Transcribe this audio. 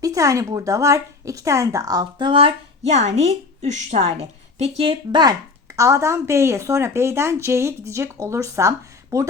Bir tane burada var, iki tane de altta var. Yani 3 tane. Peki ben A'dan B'ye sonra B'den C'ye gidecek olursam burada